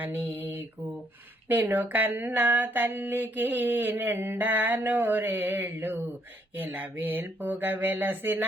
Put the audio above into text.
నీకు. నిన్ను కన్నా తల్లికి నిండా నూరేళ్ళు, ఇలా వేల్పుగా వెలసిన.